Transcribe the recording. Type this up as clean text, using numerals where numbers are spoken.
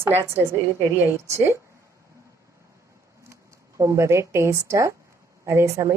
Snacks recipe ready ஆயிடுச்சு. ரொம்பவே டேஸ்ட்டாக அதே சமயம்.